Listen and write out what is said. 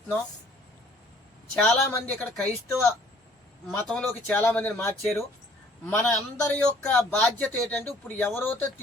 చాలామంది ఇక్కడ క్రైస్తవ మతంలోకి చాలామందిని మార్చారు. మన అందరి యొక్క బాధ్యత ఏంటంటే ఇప్పుడు ఎవరైతే